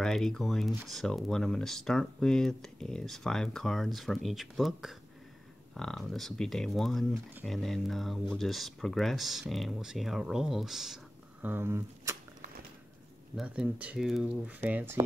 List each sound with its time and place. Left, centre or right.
0.0 s speech: centre
13.4 s speech: centre